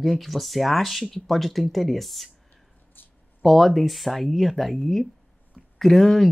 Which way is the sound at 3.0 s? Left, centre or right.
Left.